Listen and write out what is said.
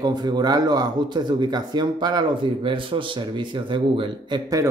Configurar los ajustes de ubicación para los diversos servicios de Google. Espero